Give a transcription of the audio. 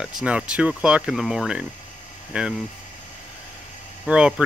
It's now 2 o'clock in the morning, and we're all pretty